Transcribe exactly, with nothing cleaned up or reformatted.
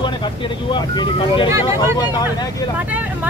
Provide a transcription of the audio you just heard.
කට්ටියට කිව්වා කට්ටියට කිව්වා කවුරුවත් ආවේ නෑ කියලා. මට.